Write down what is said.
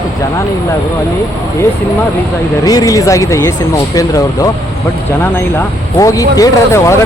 ಜನನೇ ಇಲ್ಲ ಗುರು ಅಲ್ಲಿ. A cinema release ಆಗಿದೆ, ರೀ ರಿಲೀಸ್ ಆಗಿದೆ ಎ ಸಿನಿಮಾ ಉಪೇಂದ್ರ ಅವ್ರದ್ದು. ಬಟ್ ಜನನೇ ಇಲ್ಲ. ಹೋಗಿ ಥಿಯೇಟ್ರ್ ಹತ್ರ ಒಳಗಡೆ.